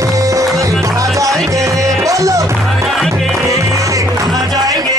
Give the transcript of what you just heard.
कहाँ जाएंगे बोलो, कहाँ जाएंगे?